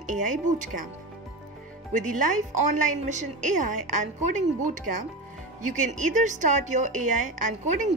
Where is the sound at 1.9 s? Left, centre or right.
Right.